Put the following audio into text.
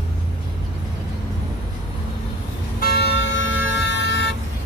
(no speech)